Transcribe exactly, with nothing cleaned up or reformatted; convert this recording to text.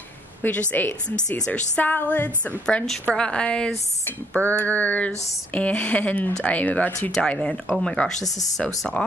We just ate some Caesar salad, some French fries, some burgers, and I am about to dive in. Oh my gosh, this is so soft.